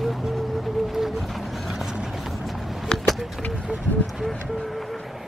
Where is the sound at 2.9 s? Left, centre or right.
Left.